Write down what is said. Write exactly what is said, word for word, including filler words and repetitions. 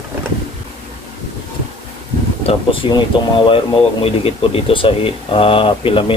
Tapos yung itong mga wire mo, huwag mo idikit po dito sa uh, filament.